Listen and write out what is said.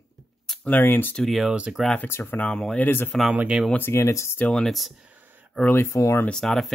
Larian Studios. The graphics are phenomenal. It is a phenomenal game, but once again, it's still in its early form. It's not a